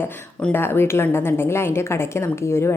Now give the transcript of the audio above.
വീട്ടിലുണ്ടെന്നുണ്ടെങ്കിൽ അതിന്റെ കടയ്ക്ക് നമുക്ക് ഈ ഒരു